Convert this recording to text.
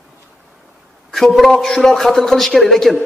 Ko'proq shular qatl qilish kerak, lekin.